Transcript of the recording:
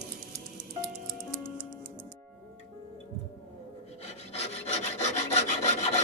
(no speech)